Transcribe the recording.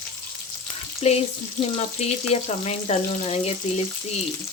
Please ನಿಮ್ಮ ಪ್ರೀತಿಯ ಕಮೆಂಟನ್ನು ನನಗೆ ತಿಳಿಸಿ.